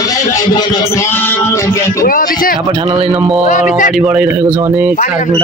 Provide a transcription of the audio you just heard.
थापाठानाले number अगाडि बढाइरहेको छ भने।